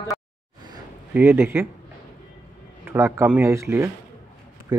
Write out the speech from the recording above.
ये देखिए थोड़ा कमी है इसलिए। फिर।